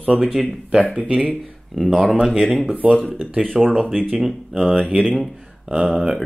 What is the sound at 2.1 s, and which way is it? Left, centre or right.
Speech, right.